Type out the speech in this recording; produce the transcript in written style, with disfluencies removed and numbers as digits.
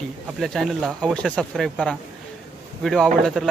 आपल्या चॅनलला अवश्य सबस्क्राईब करा. व्हिडिओ आवडला तर.